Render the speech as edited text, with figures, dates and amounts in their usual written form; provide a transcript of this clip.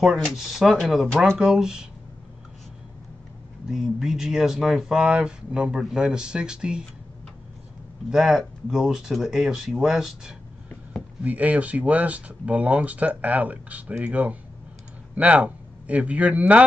Courtland Sutton of the Broncos. The BGS 95, numbered 9 of 60. That goes to the AFC West. The AFC West belongs to Alex. There you go. Now, if you're not